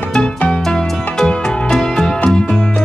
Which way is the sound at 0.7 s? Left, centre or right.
Centre.